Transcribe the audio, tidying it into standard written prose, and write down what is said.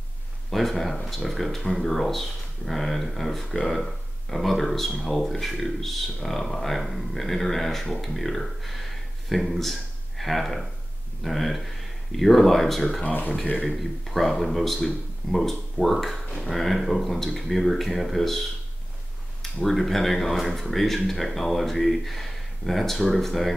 Life happens. I've got twin girls, right? I've got a mother with some health issues. I'm an international commuter. Things happen, right? Your lives are complicated. You probably most work, right? Oakland's a commuter campus. We're depending on information technology, that sort of thing.